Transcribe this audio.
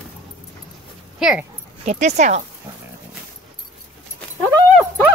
Here, get this out.